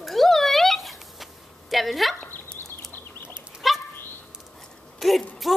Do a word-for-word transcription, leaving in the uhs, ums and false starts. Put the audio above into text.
Good. Devin, hop. Hop. Good boy.